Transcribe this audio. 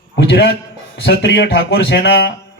Gujarat Kshatriya Thakor Sena.